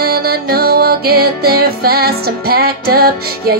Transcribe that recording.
I know I'll get there fast. I'm packed up, yeah.